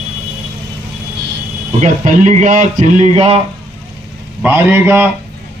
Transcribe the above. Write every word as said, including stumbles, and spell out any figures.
ఒక తల్లిగా, చెల్లిగా, భార్యగా.